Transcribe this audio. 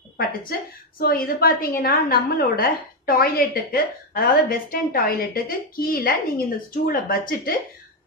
பட்டுச்சு. ஸோ இது பார்த்தீங்கன்னா நம்மளோட டாய்லெட்டுக்கு, அதாவது வெஸ்டர்ன் டாய்லெட்டுக்கு கீழே நீங்கள் இந்த ஸ்டூலை வச்சுட்டு